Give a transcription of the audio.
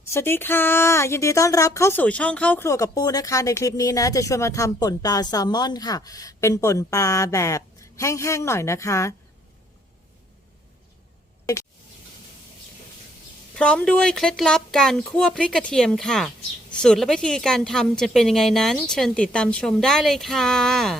สวัสดีค่ะ ยินดีต้อนรับเข้าสู่ช่องเข้าครัวกับปูนะคะ ในคลิปนี้นะจะชวนมาทำป่นปลาแซลมอนค่ะ เป็นป่นปลาแบบแห้งๆหน่อยนะคะ พร้อมด้วยเคล็ดลับการคั่วพริกกระเทียมค่ะ สูตรและวิธีการทำจะเป็นยังไงนั้น เชิญติดตามชมได้เลยค่ะ